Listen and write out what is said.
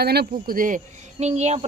தானே பூக்குது, நீங்கள் ஏன் அப்புறம்?